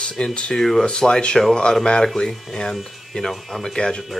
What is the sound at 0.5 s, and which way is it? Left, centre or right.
Speech, centre.